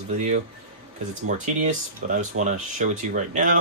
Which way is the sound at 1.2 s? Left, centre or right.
Right.